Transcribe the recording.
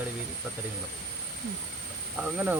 വീതി, 10 അടി നീളം. അങ്ങനെ.